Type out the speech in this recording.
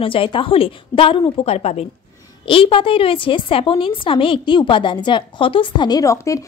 যায় তাহলে দারুণ উপকার পাবেন। এই পাতায় রয়েছে স্যাপোনিনস নামে একটি উপাদান, যা ক্ষতস্থানে রক্তের